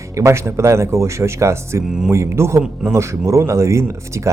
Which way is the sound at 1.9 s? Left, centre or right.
Centre.